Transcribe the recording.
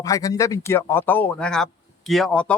ภัยคันนี้ได้เป็นเกียร์ออโต้นะครับ เกียร์ออโต้